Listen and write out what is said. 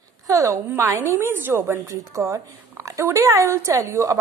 Hello, my name is Jobanpreet Kaur. Today I will tell you